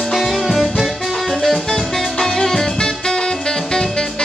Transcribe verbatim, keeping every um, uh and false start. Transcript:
(no speech)